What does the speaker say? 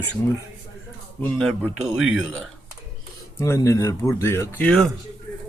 Bunlar burada uyuyorlar. Anneler burada yatıyor.